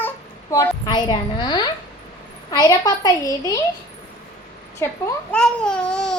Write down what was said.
What? ఐరానా? Aira పాప ఏది చెప్పు.